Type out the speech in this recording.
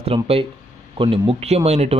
శాస్త్రంపై కొన్ని ముఖ్యమైనటువంటి.